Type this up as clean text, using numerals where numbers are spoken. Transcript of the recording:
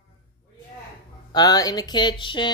In the kitchen.